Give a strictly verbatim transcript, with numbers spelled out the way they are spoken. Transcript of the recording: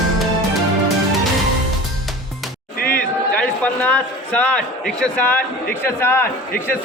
तीस, चाळीस, पन्नास, साठ, एकशे साठ, एकशे साठ, एकशे.